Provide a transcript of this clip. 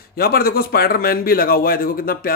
यहाँ पर देखो स्पाइडरमैन भी लगा हुआ है, देखो कितना प्यारा।